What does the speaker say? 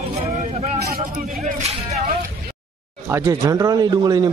આજે જનરલી ડુંગળીની.